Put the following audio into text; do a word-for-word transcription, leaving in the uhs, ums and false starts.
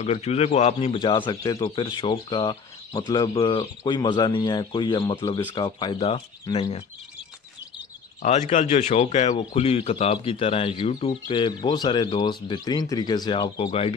अगर चूज़े को आप नहीं बचा सकते तो फिर शौक़ का मतलब कोई मज़ा नहीं है, कोई मतलब इसका फ़ायदा नहीं है। आजकल जो शौक़ है वो खुली हुई किताब की तरह है। यूट्यूब पे बहुत सारे दोस्त बेहतरीन तरीके से आपको गाइड।